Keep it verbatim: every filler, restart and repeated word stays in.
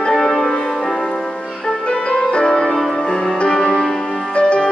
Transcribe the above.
(no speech)